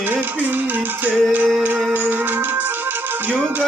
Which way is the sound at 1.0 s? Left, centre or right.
Right.